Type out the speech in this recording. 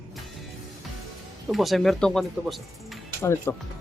Ito boss, ay meron ka nito boss. Ano ito?